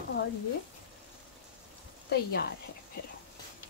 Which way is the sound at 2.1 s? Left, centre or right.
Left.